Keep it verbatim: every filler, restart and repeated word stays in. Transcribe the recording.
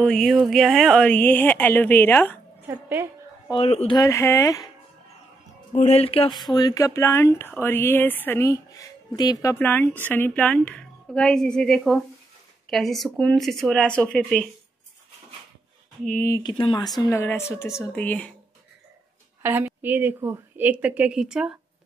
तो ये हो गया है। और ये है एलोवेरा छत पे, और उधर है गुड़हल का फूल का प्लांट, और ये है शनि देव का प्लांट, शनि प्लांट। तो गाइस इसे देखो कैसे सुकून से सो रहा है सोफे पे, ये कितना मासूम लग रहा है सोते सोते ये। और हमें ये देखो एक तकिया खींचा।